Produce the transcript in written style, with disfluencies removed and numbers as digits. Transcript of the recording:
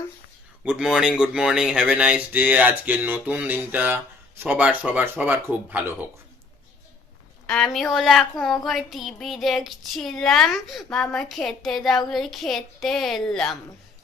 Good morning, good morning, have a nice day. আজকের নতুন দিনটা সবার সবার সবার খুব ভালো হোক। আমি হলো এখন ওখানে টিভি দেখছিলাম, মামা খেতে দাও, খেতে এলাম।